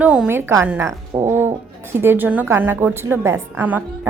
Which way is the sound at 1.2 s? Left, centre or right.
Right.